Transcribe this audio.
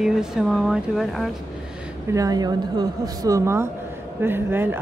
Semavati vel ard ve la yeuduhu hıfzuhuma ve huvel.